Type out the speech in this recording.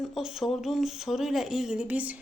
O sorduğunuz soruyla ilgili biz